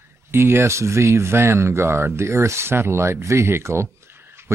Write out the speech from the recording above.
ESV Vanguard, the Earth satellite vehicle,